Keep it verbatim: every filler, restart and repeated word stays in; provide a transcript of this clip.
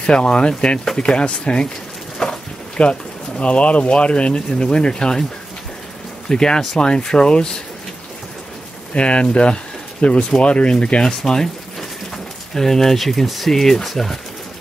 Fell on it, dented the gas tank. Got a lot of water in it in the wintertime. The gas line froze, and uh, there was water in the gas line. And as you can see, it's uh,